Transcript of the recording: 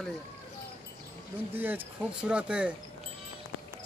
ݙندی اچ خوبصورت ہے۔